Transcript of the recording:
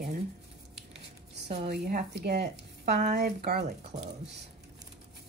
So you have to get 5 garlic cloves.